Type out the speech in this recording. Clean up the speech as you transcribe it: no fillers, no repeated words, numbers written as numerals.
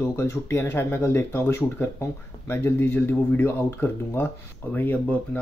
तो कल छुट्टी है ना, शायद मैं कल देखता हूँ अगर शूट कर पाऊँ, मैं जल्दी जल्दी वो वीडियो आउट कर दूंगा। और वहीं अब अपना।